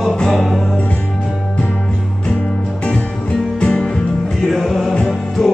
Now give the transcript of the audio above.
Mira.